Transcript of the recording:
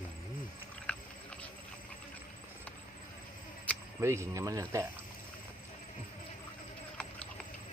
ไม่ได้ขิงนะมันอย่างแต่